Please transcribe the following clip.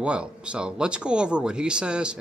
Well. So let's go over what he says.